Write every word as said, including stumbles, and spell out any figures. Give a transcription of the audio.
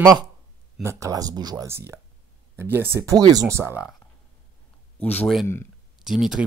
Nan klas boujwazi a. Ebyen, se pou rezon sa la, ou jwenn Dimitri.